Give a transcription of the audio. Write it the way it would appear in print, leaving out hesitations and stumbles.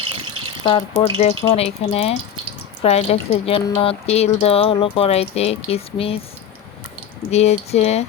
তারপর দেখুন এখানে ফ্রাইড রাইসের জন্য তেল দেওয়া হলো কড়াইতে, কিশমিশ দিয়েছে।